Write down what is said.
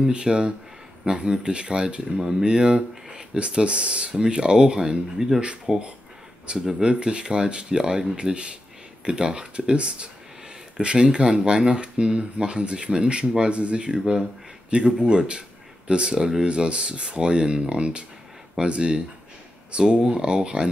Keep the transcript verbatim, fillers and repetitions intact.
Persönlicher, nach Möglichkeit immer mehr, ist das für mich auch ein Widerspruch zu der Wirklichkeit, die eigentlich gedacht ist. Geschenke an Weihnachten machen sich Menschen, weil sie sich über die Geburt des Erlösers freuen und weil sie so auch eine